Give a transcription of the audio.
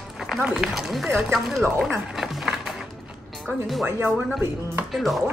Nó bị hỏng cái ở trong cái lỗ nè. Có những cái quả dâu nó bị cái lỗ.